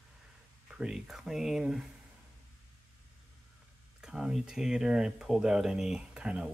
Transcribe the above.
Pretty clean. Commutator, I pulled out any kind of